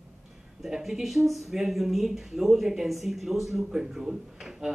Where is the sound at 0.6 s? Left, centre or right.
Centre.